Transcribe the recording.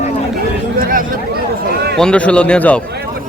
15-16 নিয়ে যাও।